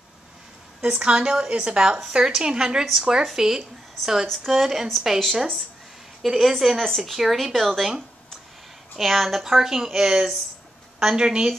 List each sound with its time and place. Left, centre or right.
0.8 s speech: right; by 7.9 s centre
8.9 s speech: centre; by 11.5 s right